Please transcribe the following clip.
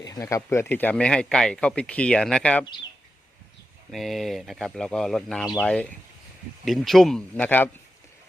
นะครับ เพื่อที่จะไม่ให้ไก่เข้าไปเคลียร์นะครับ นี่นะครับเราก็รดน้ำไว้ ดินชุ่มนะครับ